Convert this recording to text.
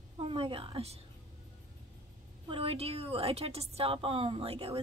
Oh my gosh. What do I do? I tried to stop them. Like, I was